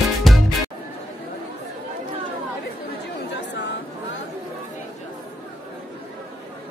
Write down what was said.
ببین خروجی اونجاست.